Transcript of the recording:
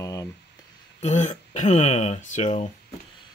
So.